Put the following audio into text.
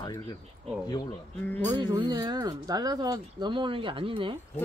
이렇게 해서 기어 올라간다. 머리 좋네. 날라서 넘어오는 게 아니네.